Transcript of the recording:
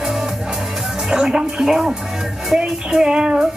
Dankjewel. Dankjewel.